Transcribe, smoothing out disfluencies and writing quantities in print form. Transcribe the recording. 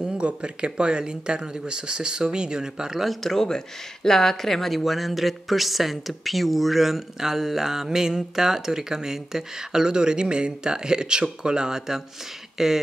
Perché poi all'interno di questo stesso video ne parlo altrove, la crema di 100% Pure alla menta, teoricamente all'odore di menta e cioccolata.